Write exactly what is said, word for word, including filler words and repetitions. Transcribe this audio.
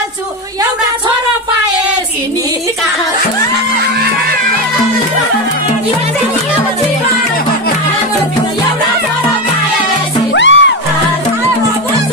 एउटा छोरो पाएपछि निकाल्छु। एउटा छोरो पाएपछि।